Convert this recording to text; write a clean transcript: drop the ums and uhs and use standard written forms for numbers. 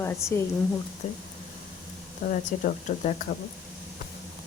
আছে এই মুহূর্তে, তবে আজকে ডক্টর দেখাবো।